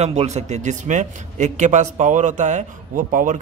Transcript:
बोल सकते हैं, जिसमें एक के पास पावर होता है, वो पावर।